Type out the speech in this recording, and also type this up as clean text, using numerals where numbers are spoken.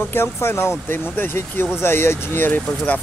Qualquer um que faz não, tem muita gente que usa aí dinheiro aí pra jogar.